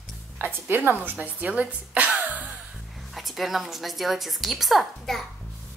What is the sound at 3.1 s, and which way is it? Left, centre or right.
A woman's voice, centre.